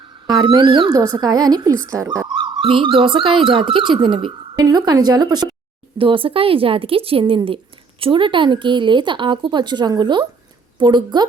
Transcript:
ఆర్మేనియం దోసకాయ అని పిలుస్తారు. ఇవి దోసకాయ జాతికి చెందినవి. ఖనిజాలు దోసకాయ జాతికి చెందింది. చూడటానికి లేత ఆకుపచ్చ రంగులో పొడుగ్గా.